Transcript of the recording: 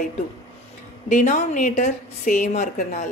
2. Denominator சேமாக இருக்கிறனால.